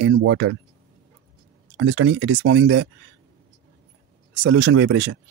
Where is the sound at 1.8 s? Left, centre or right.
Right.